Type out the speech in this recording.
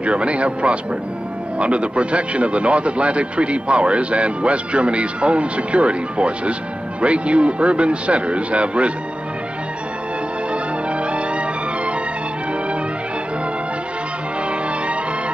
Germany have prospered. Under the protection of the North Atlantic Treaty powers and West Germany's own security forces, great new urban centers have risen.